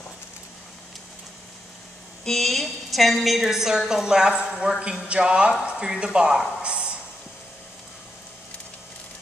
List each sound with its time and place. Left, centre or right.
2.2 s a woman's voice: centre; by 7.0 s right